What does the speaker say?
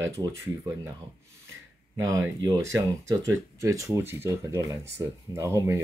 来做区分，然后那有像这最最初级，这个可能就蓝色，然后后面。